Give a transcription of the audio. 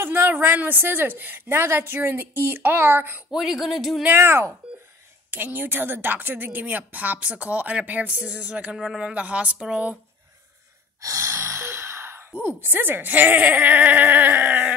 Have not ran with scissors. Now that you're in the ER, what are you gonna do now? Can you tell the doctor to give me a popsicle and a pair of scissors so I can run around the hospital? Ooh, scissors.